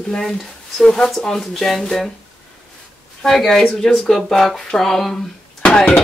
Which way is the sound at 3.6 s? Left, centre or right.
Centre.